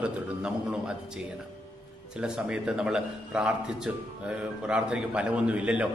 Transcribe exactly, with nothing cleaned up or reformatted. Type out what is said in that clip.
നമ്മളും അത് ചെയ്യണം. ചില സമയത്ത് നമ്മൾ പ്രാർത്ഥിച്ച്, പ്രാർത്ഥനയ്ക്ക് ഫലമൊന്നുമില്ലല്ലോ.